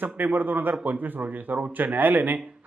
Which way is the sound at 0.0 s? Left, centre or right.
Right.